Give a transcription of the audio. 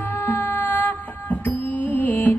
พี่